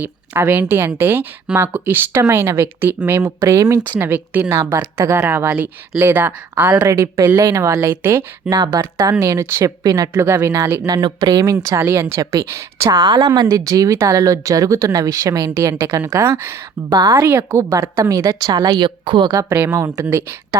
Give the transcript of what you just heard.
అవేంటి అంటే, మాకు ఇష్టమైన వ్యక్తి, మేము ప్రేమించిన వ్యక్తి నా భర్తగా రావాలి, లేదా ఆల్రెడీ పెళ్ళైన వాళ్ళైతే నా భర్త నేను చెప్పినట్లుగా వినాలి, నన్ను ప్రేమించాలి అని చెప్పి. చాలామంది జీవితాలలో జరుగుతున్న విషయం ఏంటి అంటే కనుక, భార్యకు భర్త మీద చాలా ఎక్కువగా ప్రేమ ఉంటుంది.